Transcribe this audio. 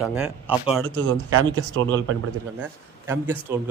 அப்போ அடுத்தது வந்து கேமிக்கல் ஸ்டோன்கள் பயன்படுத்தியிருக்காங்க. கேமிக்கல் ஸ்டோன்கள்.